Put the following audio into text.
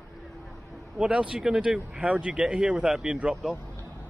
What else are you going to do? How would you get here without being dropped off?